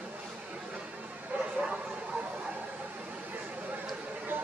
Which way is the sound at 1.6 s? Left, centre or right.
Right.